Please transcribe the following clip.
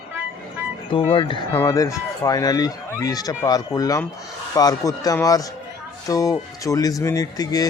তো বাট আমাদের ফাইনালি ব্রিজটা পার করলাম। পার করতে আমার তো 40 মিনিট থেকে।